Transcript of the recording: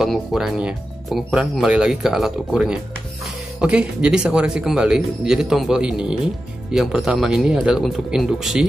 Pengukurannya. Pengukuran kembali lagi ke alat ukurnya. Oke, jadi saya koreksi kembali. Jadi tombol ini yang pertama ini adalah untuk induksi.